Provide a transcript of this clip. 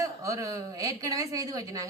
ஒரு ஏற்கனவே செய்து வச்சுனாங்க.